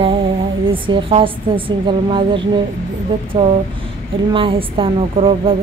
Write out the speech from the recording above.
Idin siiyo, khaasatan single mother, dadka oo ilmaha haystaan oo garoobada.